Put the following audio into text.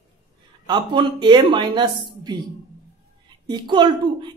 Upon a minus b equal to.